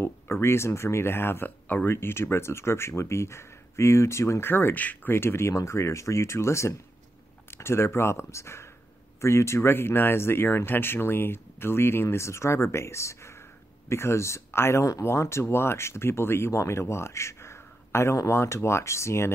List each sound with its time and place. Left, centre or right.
0.0 s speech: left